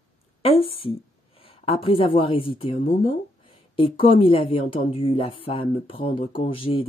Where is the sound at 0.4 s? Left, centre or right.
Left.